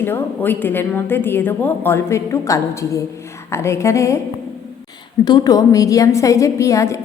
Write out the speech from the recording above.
ওই তেলের মধ্যে দিয়ে দেবো অল্প একটু কালো জিরে। আর এখানে দুটো মিডিয়াম সাইজের পেঁয়াজ।